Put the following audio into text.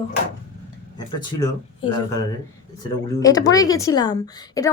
একটা ছিল লাল কালারের, সেটা উলি। এটা পরেই গেছিলাম। এটা।